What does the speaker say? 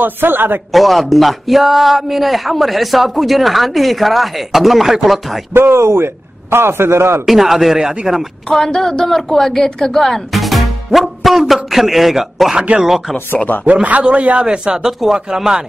Oo sal adag. Oo adna? Yaa minay Xamar xisaab ku jirin waxaan dhihi karaahe. Adna maxay kula tahay? Boowe aa federaal. Inaa adeeray adigana. Qoondada dumarku waa geedka go'an. War bal dadkan eega oo xaggeen loo kala socdaa. War maxaad ula yaabaysaa? Dadku waa kala maane.